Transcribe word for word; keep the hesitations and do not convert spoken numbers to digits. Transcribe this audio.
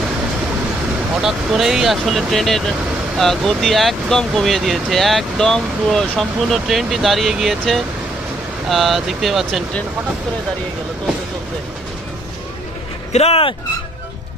হঠাৎ করেই আসলে ট্রেনের গতি একদম কমিয়ে দিয়েছে, একদম সম্পূর্ণ ট্রেনটি দাঁড়িয়ে গিয়েছে। দেখতে পাচ্ছেন ট্রেন হঠাৎ করে দাঁড়িয়ে গেল চলতে চলতে। কিরা।